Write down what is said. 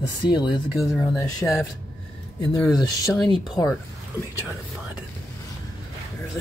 The seal is, it goes around that shaft, and there is a shiny part. Let me try to find it. There's a